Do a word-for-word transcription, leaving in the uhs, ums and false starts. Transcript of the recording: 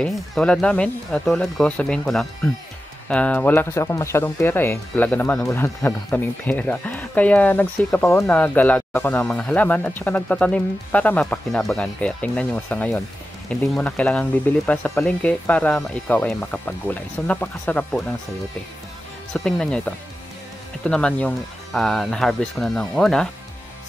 Tulad namin, uh, tulad ko, sabihin ko na, uh, wala kasi akong masyadong pera eh. Talaga naman, wala talaga kaming pera. Kaya nagsikap ako, nag-alaga ako ng mga halaman at saka nagtatanim para mapakinabangan. Kaya tingnan nyo sa ngayon, hindi mo na kailangang bibili pa sa palengke para ikaw ay makapaggulay. So napakasarap po ng sayote. So tingnan nyo ito. Ito naman yung uh, na-harvest ko na ng una.